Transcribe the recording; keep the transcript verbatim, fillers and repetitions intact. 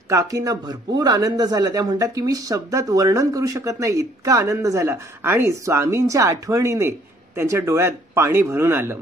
काकींना भरपूर आनंद झाला. त्या म्हणतात की मी शब्दात वर्णन करू शकत नाही इतका आनंद झाला आणि स्वामींच्या आठवणीने त्यांच्या डोळ्यात पाणी भरून आलं.